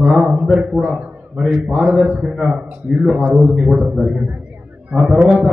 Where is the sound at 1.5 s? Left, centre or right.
Right.